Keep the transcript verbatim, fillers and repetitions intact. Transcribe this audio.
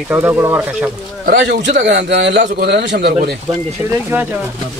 راشه اوچته کنه، لاسو کوم نه شم درکولې.